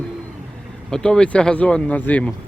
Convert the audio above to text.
Готовиться газон на зиму.